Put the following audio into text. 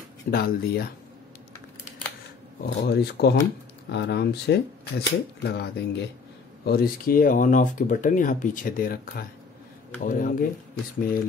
डाल दिया और इसको हम आराम से ऐसे लगा देंगे। और इसकी ये ऑन ऑफ के बटन यहाँ पीछे दे रखा है और आगे इसमें।